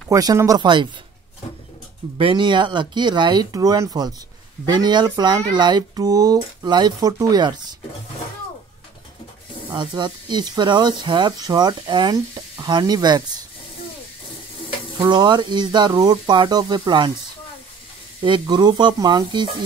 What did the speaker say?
Question number 5. Biennial কি? Write true and false. Biennial plant live for 2 years. আচ্ছা, sparrows have short and horny beaks. Flower is the root part of a plant. A group of monkeys.